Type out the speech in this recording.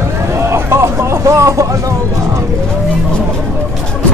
Oh, no.